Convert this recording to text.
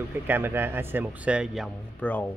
Cái camera AC1C dòng Pro.